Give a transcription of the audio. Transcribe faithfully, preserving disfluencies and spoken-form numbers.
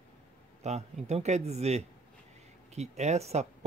Tá? Então quer dizer que essa